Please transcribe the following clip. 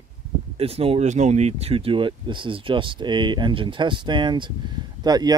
There's no need to do it. This is just a engine test stand that,